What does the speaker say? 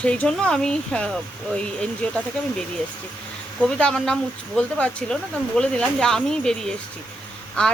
সেই জন্য আমি ওই এনজিওটা থেকে আমি বেরিয়ে এসেছি। কবিতা আমার নাম বলতে পারছিল না, তো আমি বলে দিলাম যে আমি বেরিয়ে এসেছি। আর।